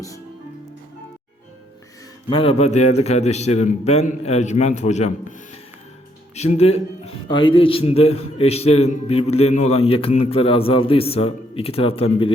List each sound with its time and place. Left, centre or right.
2.3 s speech: left
6.3 s speech: left